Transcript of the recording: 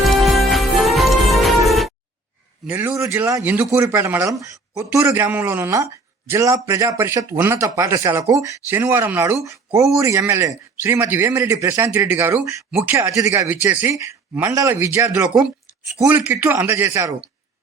నెల్లూరు జిల్లా ఇందుకూరుపేట మండలం కొత్తూరు గ్రామంలోనున్న జిల్లా ప్రజా పరిషత్ ఉన్నత పాఠశాలకు శనివారం నాడు కోవూరు ఎమ్మెల్యే శ్రీమతి వేమిరెడ్డి ప్రశాంతిరెడ్డి గారు ముఖ్య అతిథిగా విచ్చేసి మండల విద్యార్థులకు స్కూల్ కిట్లు అందజేశారు.